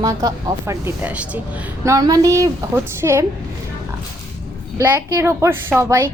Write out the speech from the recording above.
ধামাকা অফার দিতে আসছি। নর্মালি হচ্ছে ব্ল্যাকের ওপর সবাই।